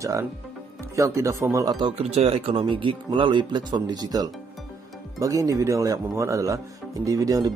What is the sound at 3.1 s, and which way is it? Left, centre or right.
Speech, right.